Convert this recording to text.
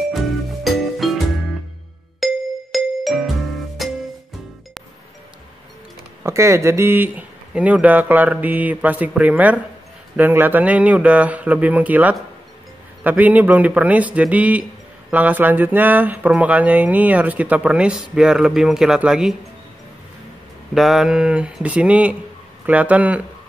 Oke, jadi ini udah kelar di plastik primer dan kelihatannya ini udah lebih mengkilat. Tapi ini belum dipernis, jadi langkah selanjutnya permukaannya ini harus kita pernis biar lebih mengkilat lagi. Dan di sini kelihatan